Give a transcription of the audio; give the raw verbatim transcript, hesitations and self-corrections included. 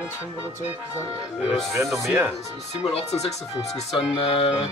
Es werden noch mehr. sieben mal achtzehn, sechsundfünfzig. Es sind. Äh,